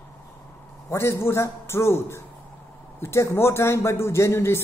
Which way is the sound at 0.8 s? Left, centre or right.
Left.